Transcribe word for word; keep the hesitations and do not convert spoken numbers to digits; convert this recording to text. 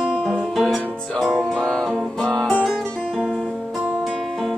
I lived all my life.